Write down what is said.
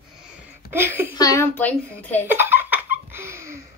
I am blindfolded.